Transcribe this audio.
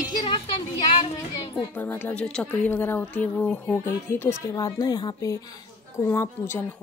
ऊपर मतलब जो चक्री वगैरह होती है वो हो गई थी। तो उसके बाद ना यहाँ पे कुआं पूजन।